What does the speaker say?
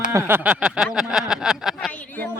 ลงมา ลงมา